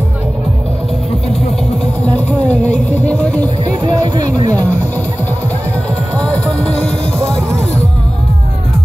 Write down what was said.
La preuve avec ces démos de speed riding. I believe I can fly.